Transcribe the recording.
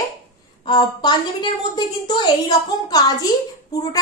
পাঞ্জাবিটার মধ্যে কিন্তু এই রকম কাজই পুরোটা।